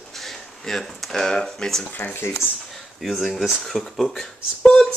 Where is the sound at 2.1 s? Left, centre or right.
Left.